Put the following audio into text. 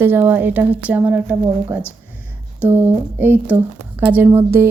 যাওয়া, এটা হচ্ছে আমার একটা বড় কাজ। তো এই তো কাজের মধ্যে।